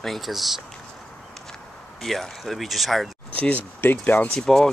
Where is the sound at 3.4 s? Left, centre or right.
Left.